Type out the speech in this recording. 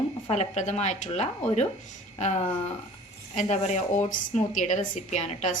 ഫലപ്രദമായിട്ടുള്ള ഒരു എന്താ പറയുക, ഓട്സ് സ്മൂത്തിയുടെ റെസിപ്പിയാണ് കേട്ടോ.